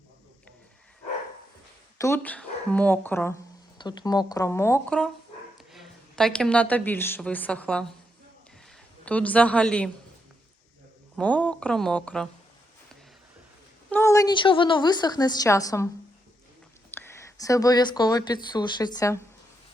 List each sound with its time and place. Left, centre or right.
2.0 s a woman's voice: centre
9.0 s speech: centre
11.2 s speech: centre
13.9 s a woman's voice: centre
16.9 s speech: centre